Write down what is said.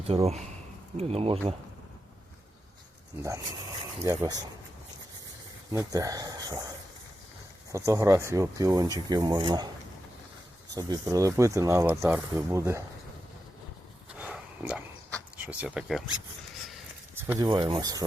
Ну, можна. Да, якось не те, що фотографію піончиків можна собі прилепити на аватарку і буде. Да, щось я таке. Сподіваємось, що.